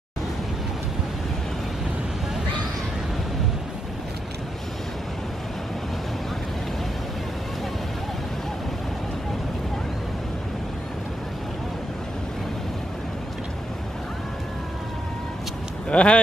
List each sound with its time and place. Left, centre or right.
15.9 s speech: left